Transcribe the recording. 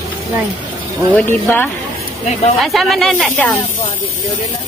Oh, di ba? Asa man na dam?